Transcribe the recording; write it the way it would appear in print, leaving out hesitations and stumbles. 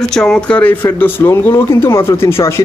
চমৎকার এই ফেরদৌস লোনগুলো কিন্তু মাত্র 380।